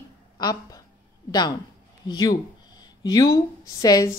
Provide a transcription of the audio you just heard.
Up, down. U. U says.